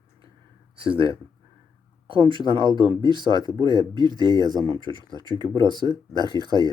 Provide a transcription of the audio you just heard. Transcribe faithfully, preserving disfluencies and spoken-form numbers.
Siz de yapın. Komşudan aldığım bir saati buraya bir diye yazamam çocuklar. Çünkü burası dakika yeri.